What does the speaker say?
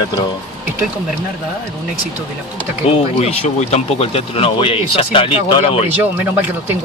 Teatro. Estoy con Bernarda Alba, un éxito de la puta que Uy, yo voy tan poco al teatro, no voy a ir, ya está, listo, ahora voy. Yo, menos mal que no tengo.